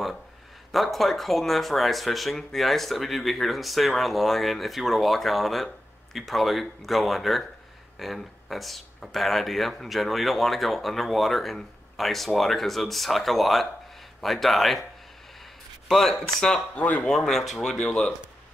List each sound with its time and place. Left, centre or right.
0.7 s speech: centre
15.9 s speech: centre
16.7 s speech: left
17.1 s speech: centre
17.7 s speech: centre